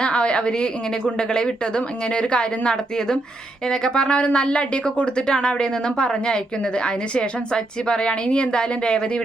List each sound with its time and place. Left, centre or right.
0.0 s speech: left